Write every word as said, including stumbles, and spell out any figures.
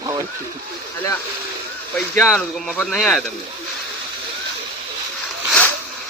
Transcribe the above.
અલ્યા, પૈસા આનું મફત નહીં આયા તમે.